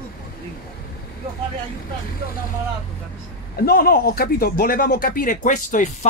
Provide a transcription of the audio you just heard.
Io fare aiutare, io da malato, capisci? No, no, ho capito, volevamo capire questo è